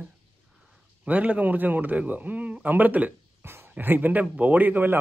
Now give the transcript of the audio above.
വിരലൊക്കെ മുറിച്ചങ്ങ് കൊടുത്തേക്കുക അമ്പലത്തിൽ. ഇവന്റെ ബോഡിയൊക്കെ വല്ല.